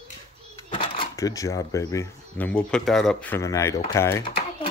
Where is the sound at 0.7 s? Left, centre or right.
Left.